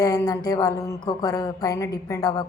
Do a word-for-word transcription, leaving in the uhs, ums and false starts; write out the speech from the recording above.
ఏంటంటే వాళ్ళు ఇంకొకరు పైన డిపెండ్ అవ్వ.